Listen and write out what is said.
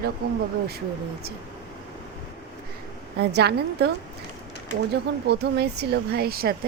এরকমভাবে ও শুয়ে রয়েছে। জানেন তো, ও যখন প্রথম এসেছিলো ভাইয়ের সাথে।